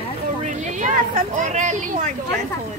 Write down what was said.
Oh, really? Yeah, sometimes people aren't gentle.